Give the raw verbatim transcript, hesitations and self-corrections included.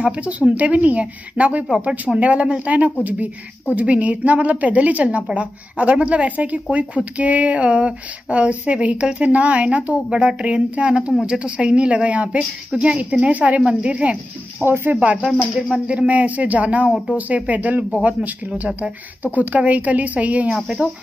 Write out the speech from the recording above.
यहाँ पे तो सुनते भी नहीं है ना, कोई प्रॉपर छोड़ने वाला मिलता है ना कुछ भी, कुछ भी नहीं। इतना मतलब पैदल ही चलना पड़ा। अगर मतलब ऐसा है कि कोई खुद के आ, आ, से व्हीकल से ना आए ना तो बड़ा ट्रेन से आना तो मुझे तो सही नहीं लगा यहाँ पे, क्योंकि यहाँ इतने सारे मंदिर हैं और फिर बार बार मंदिर मंदिर में ऐसे जाना ऑटो से पैदल बहुत मुश्किल हो जाता है। तो खुद का व्हीकल ही सही है यहाँ पे तो।